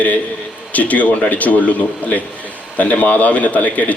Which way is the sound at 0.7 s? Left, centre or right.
Left.